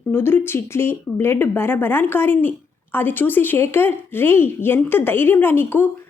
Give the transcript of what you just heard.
నుదురు చిట్లి బ్లడ్ బరబరా అని కారింది. అది చూసి శేఖర్, రేయ్ ఎంత ధైర్యం రా నీకు!